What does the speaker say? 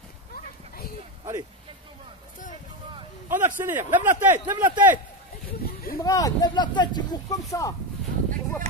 Allez. On accélère, lève la tête, lève la tête. Imran, lève la tête, tu cours comme ça. On voit.